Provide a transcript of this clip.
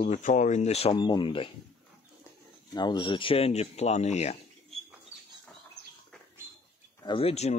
We'll be pouring this on Monday. Now there's a change of plan here. Originally